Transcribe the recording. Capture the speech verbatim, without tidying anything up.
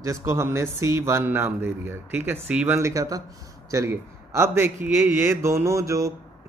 जिसको हमने सी वन नाम दे दिया, ठीक है, सी वन लिखा था। चलिए अब देखिए ये दोनों जो।